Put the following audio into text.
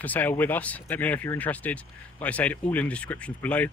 For sale with us. Let me know if you're interested. Like I said, all in the descriptions below.